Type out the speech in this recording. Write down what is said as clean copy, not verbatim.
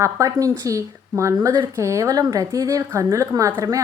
అప్పటి నుంచి మన్మధుడు కేవలం రతీదేవి కన్నులకు మాత్రమే.